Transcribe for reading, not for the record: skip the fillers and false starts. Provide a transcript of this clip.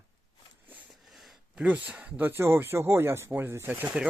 Плюс до цього всього я используюся 4.